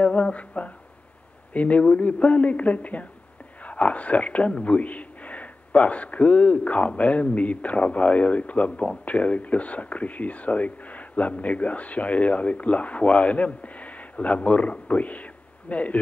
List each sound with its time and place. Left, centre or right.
0.0 s speech: left